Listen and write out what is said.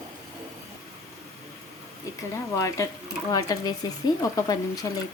ఇక్కడ వాటర్ వేసేసి ఒక 10 నిమిషాలు.